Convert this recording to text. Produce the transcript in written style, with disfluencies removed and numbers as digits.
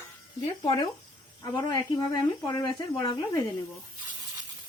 দিয়ে পরেও আবারও একইভাবে আমি পরের ব্যাচের বড়াগুলো ভেজে নেব।